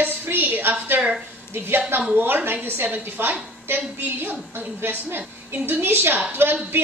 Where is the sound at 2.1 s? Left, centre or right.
Right.